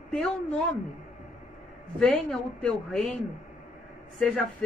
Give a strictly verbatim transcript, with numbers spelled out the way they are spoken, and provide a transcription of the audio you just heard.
Teu nome. Venha o teu reino. Seja